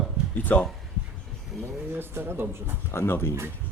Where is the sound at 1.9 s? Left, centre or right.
Right.